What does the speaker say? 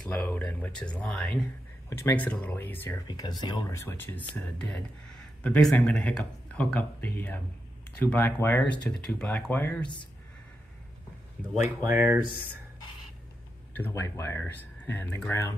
Load and which is line, which makes it a little easier because the older switches did. But basically I'm going to hook up the two black wires to the two black wires, the white wires to the white wires, and the ground.